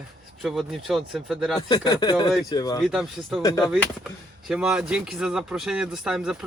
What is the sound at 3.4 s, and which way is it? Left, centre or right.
Speech, centre.